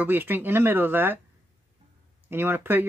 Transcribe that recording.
There'll be a string in the middle of that. And you want to put